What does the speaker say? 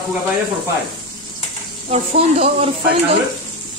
Cuca paella for 5. Or fondo, or fondo. 500?